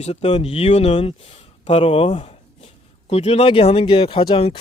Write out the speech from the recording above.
있었던 이유는 바로 꾸준하게 하는 게 가장